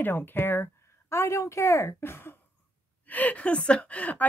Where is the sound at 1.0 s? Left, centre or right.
Left.